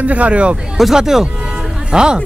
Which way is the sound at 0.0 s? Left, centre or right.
Right.